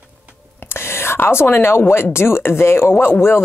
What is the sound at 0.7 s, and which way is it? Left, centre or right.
Whispering, left.